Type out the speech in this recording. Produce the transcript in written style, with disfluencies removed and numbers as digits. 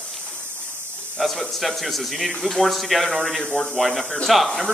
That's what step 2 says. You need to glue boards together in order to get your boards wide enough for your top. Number